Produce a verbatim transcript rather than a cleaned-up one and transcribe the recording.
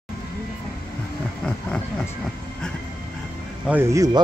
Oh yeah, you love.